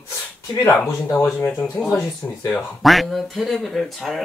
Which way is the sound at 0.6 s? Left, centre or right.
Left.